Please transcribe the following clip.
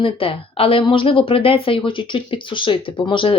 Не те. Але, можливо, прийдеться його чуть-чуть підсушити, бо може.